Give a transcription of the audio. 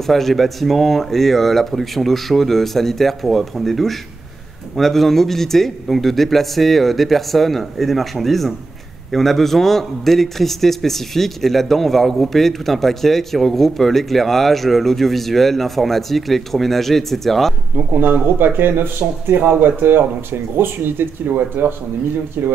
Chauffage des bâtiments et la production d'eau chaude sanitaire pour prendre des douches. On a besoin de mobilité, donc de déplacer des personnes et des marchandises. Et on a besoin d'électricité spécifique. Et là-dedans, on va regrouper tout un paquet qui regroupe l'éclairage, l'audiovisuel, l'informatique, l'électroménager, etc. Donc on a un gros paquet, 900 TWh, donc c'est une grosse unité de kilowattheure, ce sont des millions de kilowattheures.